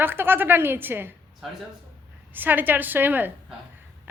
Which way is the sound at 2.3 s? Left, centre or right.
Right.